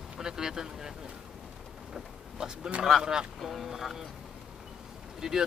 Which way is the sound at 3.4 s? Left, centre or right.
Centre.